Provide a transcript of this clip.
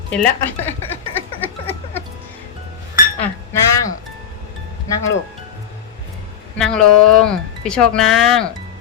เห็นแล้ว อ่ะ นั่ง นั่งลูก นั่งลง พี่โชคนั่ง